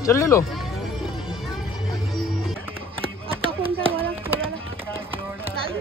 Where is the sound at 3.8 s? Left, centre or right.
Centre.